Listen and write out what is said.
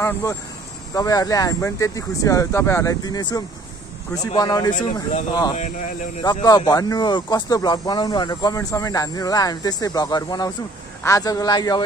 बनाउनु भयो तपाईँहरूले, हामी पनि त्यति खुसी तपाईँहरूलाई दिनेछौँ, खुसी बनाउनेछौँ। टक्क भन्नु कस्तो भ्लग बनाउनु भनेर कमेन्ट समेन्ट हानिदिनु होला, हामी त्यस्तै भ्लगहरू बनाउँछौँ। आजको लागि अब।